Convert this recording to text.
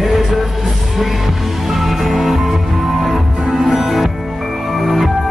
Edge of the street.